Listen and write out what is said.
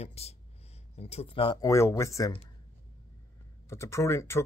And took not oil with them. But the prudent took